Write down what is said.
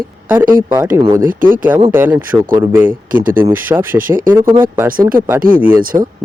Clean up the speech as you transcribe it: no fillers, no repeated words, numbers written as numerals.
আর এই পার্টির মধ্যে কে কেমন ট্যালেন্ট শো করবে, কিন্তু তুমি সব শেষে এরকম এক পার্সনকে পাঠিয়ে দিয়েছো।